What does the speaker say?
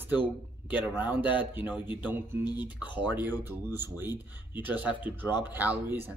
Still get around that. You know, you don't need cardio to lose weight. You just have to drop calories. And